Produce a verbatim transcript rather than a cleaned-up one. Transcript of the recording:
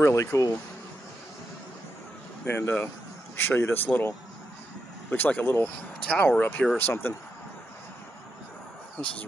Really cool. And uh, show you this little, looks like a little tower up here or something. This is